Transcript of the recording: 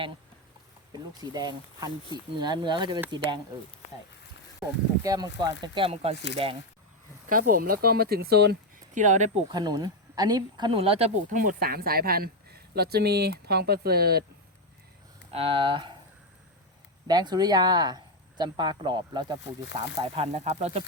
ง เป็นลูกสีแดงพันธุ์สีเนื้อก็จะเป็นสีแดงเออใช่ ผมปลูกแก้วมังกรเป็นแก้วมังกรสีแดง ครับผมแล้วก็มาถึงโซนที่เราได้ปลูกขนุน อันนี้ขนุนเราจะปลูกทั้งหมด 3 สายพันธุ์ เราจะมีทองประเสริฐ แดงสุริยาจำปากรอบ เราจะปลูกอยู่ 3 สายพันธุ์นะครับ เราจะ